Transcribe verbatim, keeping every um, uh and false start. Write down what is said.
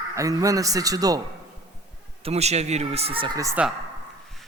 А він: "В мене все чудово, тому що я вірю в Ісуса Христа".